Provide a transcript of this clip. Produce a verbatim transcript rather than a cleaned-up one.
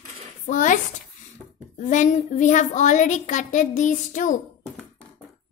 First, when we have already cutted these two.